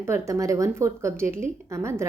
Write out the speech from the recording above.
પર તમારે 1/4 કપ જેટલી આમાં.